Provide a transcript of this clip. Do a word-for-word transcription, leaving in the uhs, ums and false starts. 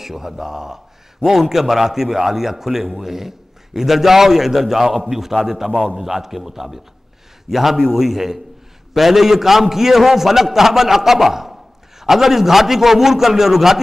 शुहदा, वो उनके मरातिब आलिया खुले हुए हैं, इधर जाओ या इधर जाओ अपनी उस्ताद तबा और मिजाज के मुताबिक। यहाँ भी वही है, पहले ये काम किए हो, फलक तहबल अकबा, अगर इस घाटी को अबूर कर ले और घाटी।